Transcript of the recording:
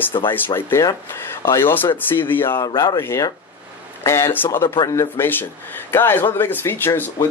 Device right there. You also get to see the router here and some other pertinent information. Guys, one of the biggest features with